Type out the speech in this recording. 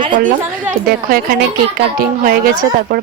করলাম। তো দেখো এখানে কেক কাটিং হয়ে গেছে, তারপর।